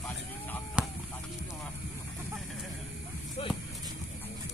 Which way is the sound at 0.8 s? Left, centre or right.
Centre.